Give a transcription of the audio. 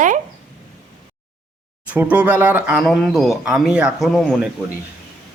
ছোটোবেলার আনন্দ আমি এখনও মনে করি।